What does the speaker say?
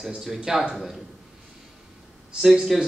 Access to a calculator. 6 gives